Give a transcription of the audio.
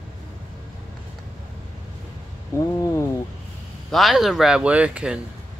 Ooh, that is a rare working.